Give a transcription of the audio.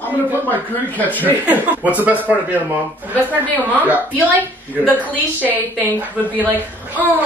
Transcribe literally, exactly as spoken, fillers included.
I'm gonna put my cootie catcher. What's the best part of being a mom? The best part of being a mom? Yeah. I feel like the cliche thing would be like, oh,